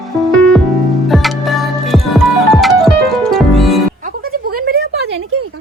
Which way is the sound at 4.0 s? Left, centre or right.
Right.